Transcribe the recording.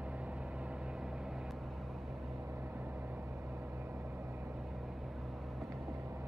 (no speech)